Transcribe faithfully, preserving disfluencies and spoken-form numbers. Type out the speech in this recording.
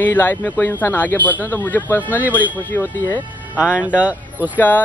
Life में कोई इंसान आगे बढ़ता है तो मुझे पर्सनली बड़ी खुशी होती है। एंड uh, उसका।